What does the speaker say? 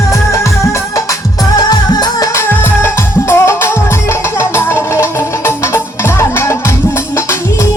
ও মনের জ্বালা রে, জ্বালা কি।